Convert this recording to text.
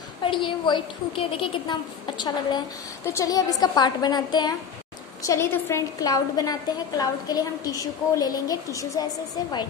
और ये वाइट हो गया, देखिए कितना अच्छा लग रहा है। तो चलिए अब इसका पार्ट बनाते हैं। चलिए तो फ्रेंड क्लाउड बनाते हैं। क्लाउड के लिए हम टिश्यू को ले लेंगे। टिश्यू से ऐसे ऐसे वाइट।